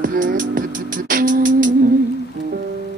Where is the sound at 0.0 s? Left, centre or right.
Right.